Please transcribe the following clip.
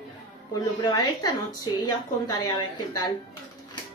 Pues lo probaré esta noche y ya os contaré a ver qué tal.